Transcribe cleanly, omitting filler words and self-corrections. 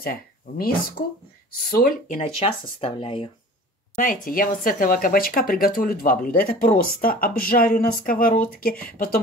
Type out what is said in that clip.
В миску, соль и на час оставляю. Знаете, я вот с этого кабачка приготовлю два блюда. Это просто обжарю на сковородке, потом